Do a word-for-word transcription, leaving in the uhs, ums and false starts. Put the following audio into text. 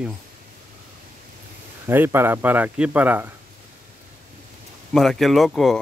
Ahí para, para aquí, para, para que el loco.